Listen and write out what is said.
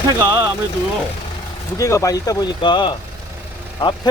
앞에가 아무래도 무게가 많이 있다 보니까 앞에.